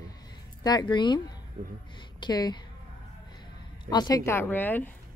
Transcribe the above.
That green? Mm-hmm. Okay. I'll take that red.